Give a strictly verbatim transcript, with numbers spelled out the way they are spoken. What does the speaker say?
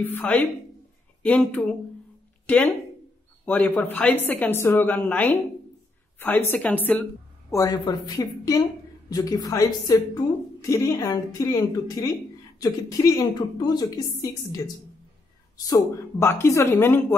Five into ten और यहाँ पर फाइव से कैंसिल होगा नाइन, फाइव से कैंसिल और यहाँ पर फिफ्टीन जो कि फाइव से two three and three into three जो कि three into two जो कि सिक्स डेज। सो बाकी जो रिमेनिंग।